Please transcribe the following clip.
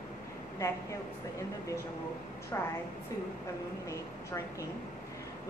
That helps the individual try to eliminate drinking.